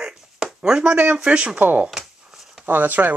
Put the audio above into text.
Where's my damn fishing pole? Oh, that's right.